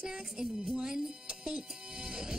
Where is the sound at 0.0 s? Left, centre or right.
Right.